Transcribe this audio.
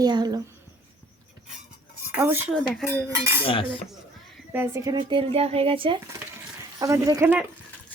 দেওয়া হলো। অবশ্য দেখা যাবে না। ব্যাস। ব্যাস, এখানে তেল দেওয়া হয়ে গেছে আমাদের এখানে।